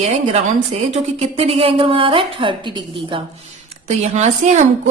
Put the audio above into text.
है ग्राउंड से, जो कि कितने डिग्री एंगल बना रहा है, 30 डिग्री का। तो यहां से हमको